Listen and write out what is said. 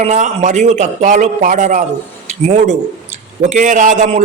మరియు తత్వాలు పాడరాదు. 3. ఒకే రాగములో.